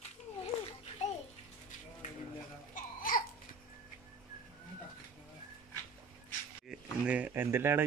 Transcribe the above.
ഇന്ന് എന്തെല്ലാണ്?